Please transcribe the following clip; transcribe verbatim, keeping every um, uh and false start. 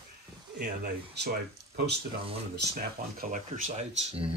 And I so I posted on one of the Snap-on collector sites. Mm-hmm.